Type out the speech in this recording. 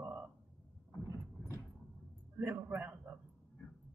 Live around them.